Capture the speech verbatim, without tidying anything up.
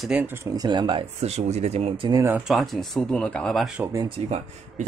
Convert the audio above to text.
时间，这是一千两百四十五集的节目。今天呢，抓紧速度呢，赶快把手边几款比较。